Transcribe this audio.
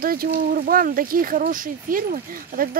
Эти Урбан такие хорошие фирмы, а тогда.